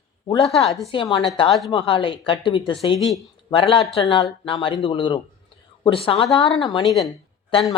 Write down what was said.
உலக அதிசயமான தாஜ்மஹாலை கட்டுவித்த செய்தி வரலாற்றினால் நாம் அறிந்து கொள்கிறோம். ஒரு சாதாரண மனிதன் தன்